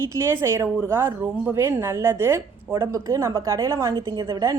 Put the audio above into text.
வீட்டிலேயே செய்கிற ஊறுகாய் ரொம்பவே நல்லது உடம்புக்கு. நம்ம கடையில் வாங்கி திங்கிறத விட.